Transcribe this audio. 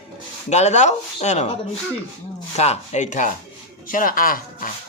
গালে দাও। হ্যাঁ না, খা, এই খা। শোনো, আ আ।